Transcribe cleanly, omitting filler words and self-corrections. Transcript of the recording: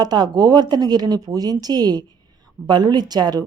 గోవర్ధనగిరిని పూజించి బలులిచ్చారు.